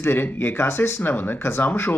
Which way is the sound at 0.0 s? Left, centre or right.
Left.